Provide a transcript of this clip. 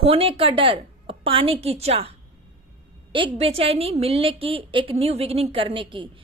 खोने का डर, पाने की चाह, एक बेचैनी मिलने की, एक न्यू बिगिनिंग करने की।